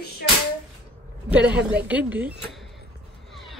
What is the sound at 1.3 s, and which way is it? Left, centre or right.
Speech, centre.